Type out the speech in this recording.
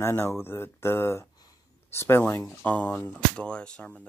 I know that the spelling on the last sermon.